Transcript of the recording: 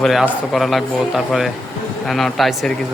আস্ত করা লাগবো, তারপরে টাইসের কিছু।